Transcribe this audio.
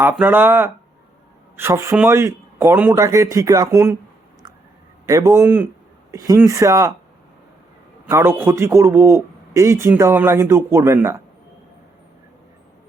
আপনারা সবসময় কর্মটাকে ঠিক রাখুন এবং হিংসা, কারো ক্ষতি করব এই চিন্তাভাবনা কিন্তু করবেন না।